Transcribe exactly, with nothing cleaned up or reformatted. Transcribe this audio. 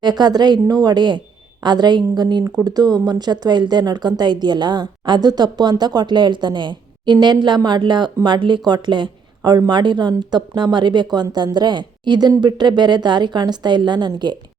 ಬೇಕಾದರೆ ಇನ್ನೂ ಹೊಡಿ, ಆದರೆ ಹಿಂಗೆ ನೀನು ಕುಡಿದು ಮನುಷ್ಯತ್ವ ಇಲ್ಲದೆ ನಡ್ಕೊತಾ ಇದೆಯಲ್ಲ, ಅದು ತಪ್ಪು ಅಂತ ಕೊಟ್ಲೆ ಹೇಳ್ತಾನೆ. ಇನ್ನೇನ್ಲ ಮಾಡ್ಲ ಮಾಡಲಿ ಕೋಟ್ಲೆ, ಅವಳು ಮಾಡಿರೋ ತಪ್ಪನ್ನ ಮರಿಬೇಕು ಅಂತಂದರೆ ಇದನ್ನು ಬಿಟ್ಟರೆ ಬೇರೆ ದಾರಿ ಕಾಣಿಸ್ತಾ ಇಲ್ಲ ನನಗೆ.